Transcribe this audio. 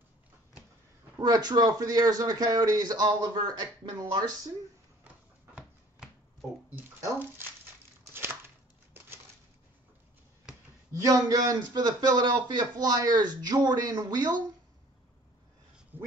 Retro for the Arizona Coyotes, Oliver Ekman-Larsson. OEL. Young Guns for the Philadelphia Flyers, Jordan Weal.